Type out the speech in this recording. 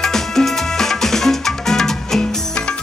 (no speech)